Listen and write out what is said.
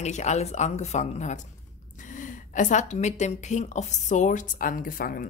Eigentlich alles angefangen hat. Es hat mit dem King of Swords angefangen.